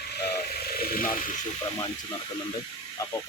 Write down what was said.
പെരുന്നാൾ വിഷു പ്രമാണിച്ച് നടക്കുന്നുണ്ട്. അപ്പോൾ.